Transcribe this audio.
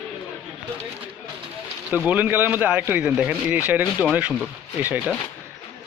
তো গোল্ডেন কালারের মধ্যে আরেকটা ডিজাইন দেখেন, এই শাড়িটা কিন্তু অনেক সুন্দর। এই শাড়িটা।